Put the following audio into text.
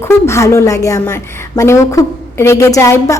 খুব ভালো লাগে আমার, মানে ও খুব রেগে যায় বা।